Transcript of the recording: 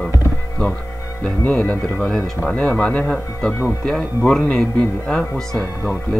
Donc لهنا l'intervalle هذا اش معناها؟ معناها التابلو نتاعي borné بين ال 1 و 5. Donc.